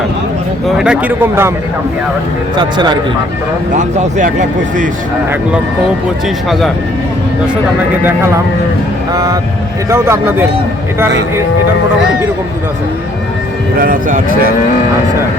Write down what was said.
তো এটা কিরকম দাম চাচ্ছেন আর কি? দাম চাচ্ছে 1,25,000। 1,25,000। দর্শক, আপনাকে দেখালাম। এটাও তো আপনাদের। এটার মোটামুটি কিরকম দুধ আছে? ওটার আছে 800। আচ্ছা।